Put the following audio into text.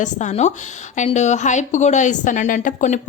చేస్తాను. And hype కూడా ఇస్తానండి. అంటే కొన్ని.